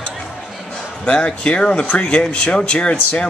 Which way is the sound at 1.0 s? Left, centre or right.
Left.